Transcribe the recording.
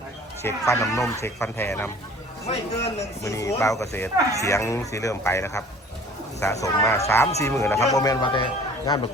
เช็คฟันน้ำนมเช็คฟันแท้นำ ไม่เกิน1 มื้อนี้บ่าวเกษตรเสียงสีเริ่มไปแล้วครับ สะสมมา3-4หมื่นแล้วครับโมเมนต์มาแต่งานประ